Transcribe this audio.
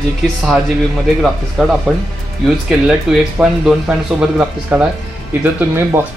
जे की 6 GBमध्ये graphics card आपण यूज केलेलं आहे. 2X पण दोन फॅनसोबत ग्राफिक्स कार्ड आहे. इथं तुम्ही बॉक्स.